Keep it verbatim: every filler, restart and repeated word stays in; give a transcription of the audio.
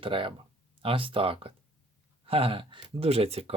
Треба. Ось так от. Ха-ха, дуже цікаво.